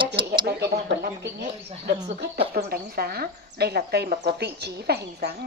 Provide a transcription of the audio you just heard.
Các chị, hiện nay cây đa của Lam Kinh ấy được du khách thập phương đánh giá đây là cây mà có vị trí và hình dáng.